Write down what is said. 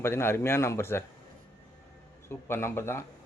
பார்த்தீங்கன்னா அருமையான number sir, super number தான்.